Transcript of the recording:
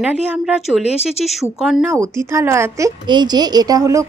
Finally আমরা চলে এসেছি সুকন্যা অতিথালয়াতে। এই যে এটা হলো